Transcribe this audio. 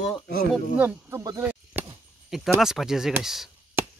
Ekta last bachi ase, guys.